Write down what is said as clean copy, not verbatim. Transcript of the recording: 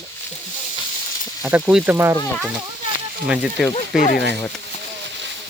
आता कोई तर मारू नको मग, म्हणजे ते पेरी नाही होत.